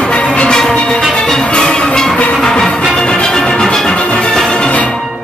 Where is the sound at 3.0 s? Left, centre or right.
Left.